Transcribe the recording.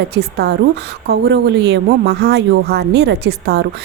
రచిస్తారు, కౌరవులు ఏమో మహావ్యూహాన్ని రచిస్తారు.